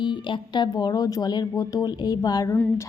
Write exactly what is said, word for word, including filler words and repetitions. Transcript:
একটা বড় জলের বোতল, এই বারণ।